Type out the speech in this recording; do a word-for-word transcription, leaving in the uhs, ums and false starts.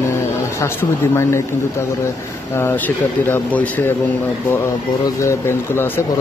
স্বাস্থ্যবিধি মাইনে কিন্তু তারপরে শিক্ষার্থীরা বইছে এবং বড় যে বেঞ্চগুলো আছে বড়।